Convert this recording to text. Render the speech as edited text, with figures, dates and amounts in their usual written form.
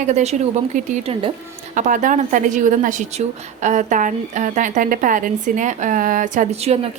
ഏകദേശം രൂപം കിട്ടിയിട്ടുണ്ട്. അപ്പോൾ അതാണ് തന്റെ ജീവിതം നശിച്ചു, താൻ തന്റെ പാരൻസിനെ ചതിച്ചു എന്നൊക്കെ.